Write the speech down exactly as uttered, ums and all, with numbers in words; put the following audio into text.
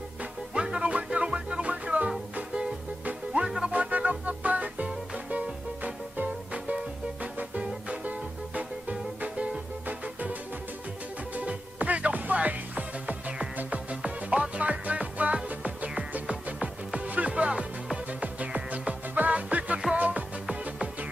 We're gonna, we're gonna, we're gonna, we're gonna. We're gonna wind it up the bass. In your face. On tight this back. She's back. Back in control.